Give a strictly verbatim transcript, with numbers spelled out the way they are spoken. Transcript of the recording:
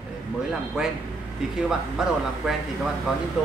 Để mới làm quen. Thì khi các bạn bắt đầu làm quen thì các bạn có những câu.